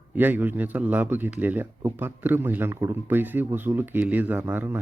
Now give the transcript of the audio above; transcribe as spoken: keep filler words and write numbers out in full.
या योजनेचा लाभ घेतलेल्या अपात्र महिलांकडून पैसे वसूल केले जाणार नाही.